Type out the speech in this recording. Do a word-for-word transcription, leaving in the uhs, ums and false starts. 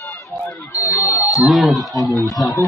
Wood on the tackle.